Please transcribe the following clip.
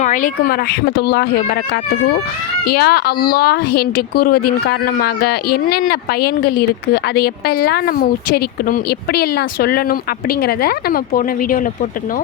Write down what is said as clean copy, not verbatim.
அலைக்கும் வரஹ்மத்துல்லாஹி வபரகாத்துஹு. யா அல்லாஹ் என்று கூறுவதின் காரணமாக என்னென்ன பயன்கள் இருக்குது, அதை எப்பெல்லாம் நம்ம உச்சரிக்கணும், எப்படியெல்லாம் சொல்லணும் அப்படிங்கிறத நம்ம போன வீடியோவில் போட்டிருந்தோம்.